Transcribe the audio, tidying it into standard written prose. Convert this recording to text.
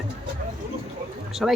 সবাই।